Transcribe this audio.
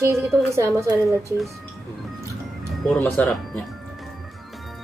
Cheese, itong isa, mozzarella cheese. Puro masarap niya.